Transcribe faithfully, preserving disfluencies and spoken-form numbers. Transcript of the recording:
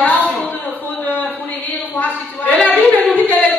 Voor de, voor de, voor de Heer, voor haar situatie. Et la Bible nous dit que.